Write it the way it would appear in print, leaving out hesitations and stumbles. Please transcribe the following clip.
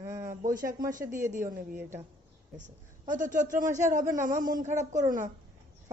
হ্যাঁ, বৈশাখ মাসে দিয়ে দিও না বিয়েটা। হয়তো চৈত্র মাসে আর হবে না মা, মন খারাপ করো না।